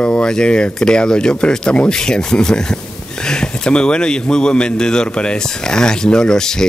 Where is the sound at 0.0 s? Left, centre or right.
Left.